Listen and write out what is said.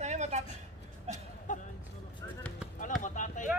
Ano, matatay.